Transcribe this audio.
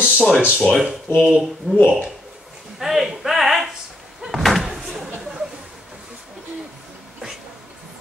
Sideswipe or Wop? Hey, Bess!